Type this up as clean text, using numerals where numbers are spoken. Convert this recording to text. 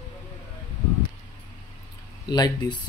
Like this.